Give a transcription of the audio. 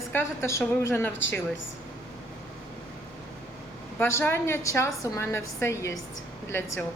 Скажете, що ви вже навчились. Бажання, час у мене все є для цього.